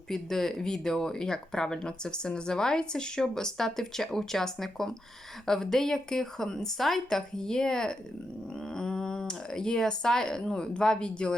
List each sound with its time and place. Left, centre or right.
0.1 s speech: centre; by 11.3 s left